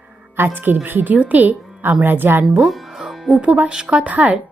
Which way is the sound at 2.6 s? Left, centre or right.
Centre.